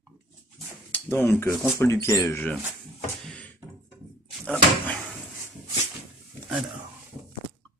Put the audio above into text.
Donc, contrôle du piège. Hop. Alors.